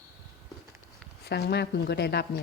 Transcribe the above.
สั่งมาเพิ่งก็ได้รับเนี่ย